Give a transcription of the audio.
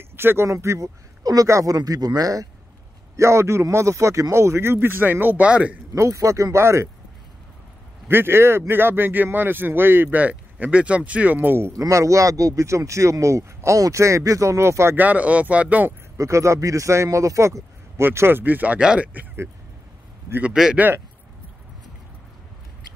Check on them people. Go look out for them people, man. Y'all do the motherfucking most. You bitches ain't nobody. No fucking body. Bitch, every nigga, I been getting money since way back. And bitch, I'm chill mode. No matter where I go, bitch, I'm chill mode. I don't change. Bitch don't know if I got it or if I don't, because I be the same motherfucker. But trust, bitch, I got it. You can bet that.